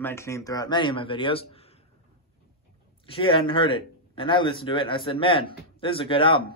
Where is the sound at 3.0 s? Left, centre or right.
Centre.